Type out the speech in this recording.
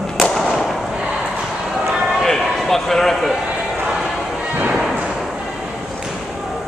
Good, much better effort.